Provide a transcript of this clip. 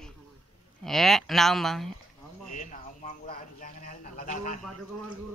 ఏ నామా. ఏ నామా కూడా నిజంగానే అది నల్లదా.